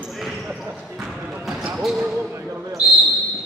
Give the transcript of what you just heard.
Oh, you got a layup.